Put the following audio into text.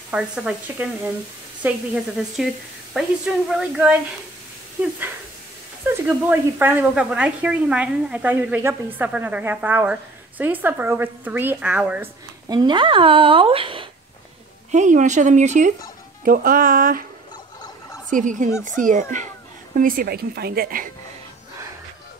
Hard stuff like chicken and steak because of his tooth. But he's doing really good. He's such a good boy. He finally woke up. When I carried him in, I thought he would wake up, but he slept for another half hour. So he slept for over 3 hours. And now, hey, you want to show them your tooth? Go, see if you can see it. Let me see if I can find it.